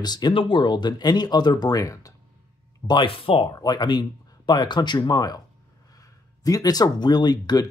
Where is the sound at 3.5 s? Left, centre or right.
Left.